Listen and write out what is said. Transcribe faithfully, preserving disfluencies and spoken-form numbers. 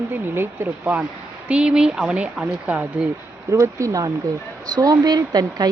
நிலைத்திருப்பான், தீமை அவனை அணுகாது. இருபத்தி நான்கு. சோம்பேறி தன்.